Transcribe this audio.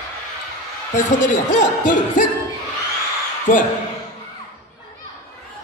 다시 손 내리고 하나, 둘, 셋. 좋아요.